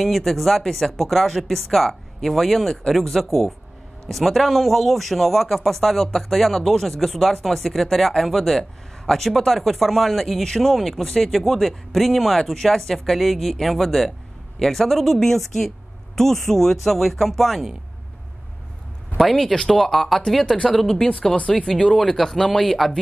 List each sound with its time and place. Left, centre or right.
0.0 s speech: centre
19.1 s speech: centre